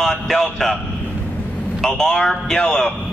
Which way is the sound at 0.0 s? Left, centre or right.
Centre.